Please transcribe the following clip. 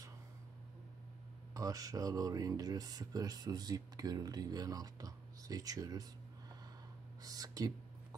Aşağı doğru indiriyoruz. SuperSU zip görüldüğü gibi en altta seçiyoruz. Skip.